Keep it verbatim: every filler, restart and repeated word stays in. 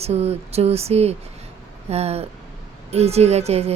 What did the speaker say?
చూసి ఈజీగా చేసే.